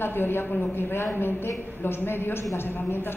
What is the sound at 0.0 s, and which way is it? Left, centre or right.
A man's voice, left.